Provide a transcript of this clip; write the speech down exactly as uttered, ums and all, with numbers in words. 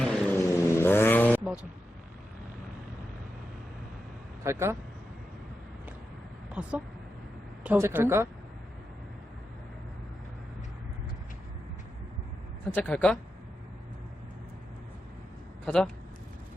맞아. 갈까? 봤어? 갸우뚱? 산책 갈까? 산책 갈까? 가자.